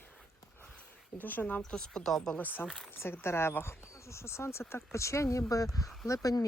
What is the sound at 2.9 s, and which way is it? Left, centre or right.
Speech, left.